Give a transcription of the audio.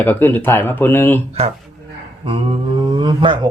แล้วก็ขึ้นสุดท้ายมาผู้หนึง ครับ มาหก